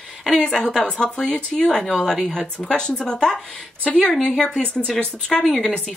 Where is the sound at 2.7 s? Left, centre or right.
Left.